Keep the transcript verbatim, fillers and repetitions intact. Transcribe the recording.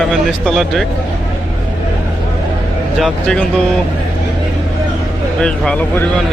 নিচতলা ডেক। যাত্রী কিন্তু বেশ ভালো পরিমাণ।